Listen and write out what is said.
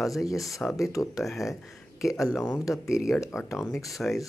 लिहाजा ये साबित होता है कि along the period atomic size.